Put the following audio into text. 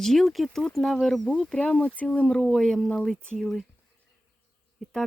Бджілки тут на вербу прямо цілим роєм налетіли. І так.